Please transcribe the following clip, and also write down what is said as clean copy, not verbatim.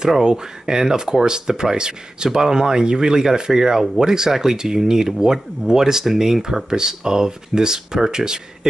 Throw, and of course the price. So bottom line, you really got to figure out what exactly do you need? What is the main purpose of this purchase?